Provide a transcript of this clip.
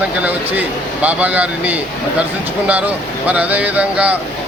సంఖ్యలో వచ్చి బాబా గారిని దర్శించుకున్నారు. మరి అదేవిధంగా.